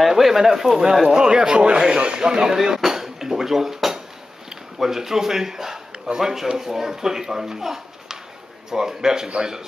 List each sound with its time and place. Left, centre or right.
0.2 s speech: centre
1.0 s speech: right
2.5 s speech: centre